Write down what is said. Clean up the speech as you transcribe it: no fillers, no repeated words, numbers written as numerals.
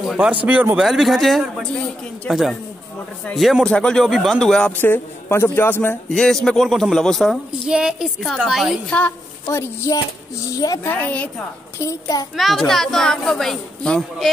Purse भी और mobile भी खींचे हैं? जी। अच्छा, ये मोटरसाइकिल जो अभी बंद हुआ है आपसे 550 में, ये इसमें कौन कौन सा मुलव्वस था? ये इसका भाई था और ये था एक, ठीक है। मैं बताता हूँ आपको भाई। हाँ।